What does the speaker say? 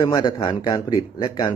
มาตรฐานการผลิตและการ